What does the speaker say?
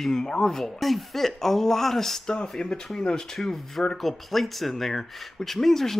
Marvel. They fit a lot of stuff in between those two vertical plates in there, which means there's